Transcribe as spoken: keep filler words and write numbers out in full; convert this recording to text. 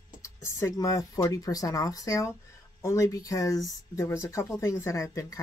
Sigma forty percent off sale, only because there was a couple things that I've been kind